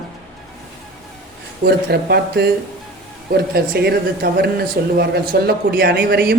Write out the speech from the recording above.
ஒருத்தரை பார்த்து ஒருத்தர் செய்கிறது தவறுன்னு சொல்லுவார்கள். சொல்லக்கூடிய அனைவரையும்.